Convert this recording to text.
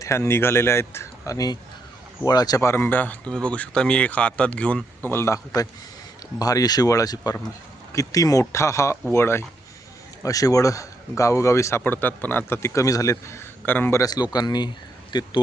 ह्या निघालेल्या आहेत आणि वडाच्या पारंब्या तुम्ही बघू शकता. मी एक हातात घेऊन तुम्हाला दाखवत आहे. भारी अशी वडाची पारंबी. किती मोठा हा वड आहे. असे वड गावोगावी सापडतात, पण आता ते कमी झालेत, कारण बऱ्याच लोकांनी ते.